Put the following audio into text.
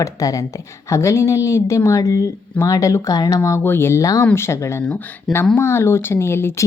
ಪಡ್ತಾರಂತೆ. ಹಗಲಿನಲ್ಲಿ ನಿದ್ದೆ ಮಾಡಲು ಕಾರಣವಾಗುವ ಎಲ್ಲ ಅಂಶಗಳನ್ನು ನಮ್ಮ ಆಲೋಚನೆಯಲ್ಲಿ.